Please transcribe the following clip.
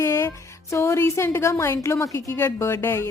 So రీసెంట్గా మా ఇంట్లో మా కికి గడ్ బర్త్డే.